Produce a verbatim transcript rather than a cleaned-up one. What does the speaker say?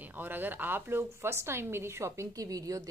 और अगर आप लोग फर्स्ट टाइम मेरी शॉपिंग की वीडियो।